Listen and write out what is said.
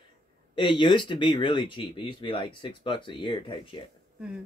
It used to be really cheap. It used to be like $6 a year type shit.